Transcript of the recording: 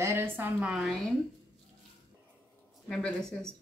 Lettuce on mine. Remember, this is